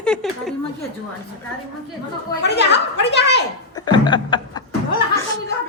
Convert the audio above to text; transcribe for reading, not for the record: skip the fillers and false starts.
તારીમાં ક્યાં જોવાનું છે? તારીમાં ક્યાં? પડી જા હો, પડી જા હે. ઓલા હાથો.